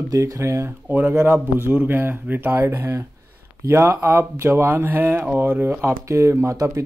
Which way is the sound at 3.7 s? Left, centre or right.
Right.